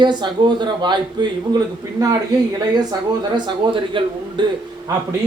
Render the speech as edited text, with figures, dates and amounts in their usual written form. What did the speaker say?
சகோதர வாய்ப்பு, இவங்களுக்கு பின்னாடியே இளைய சகோதர சகோதரிகள் உண்டு அப்படி.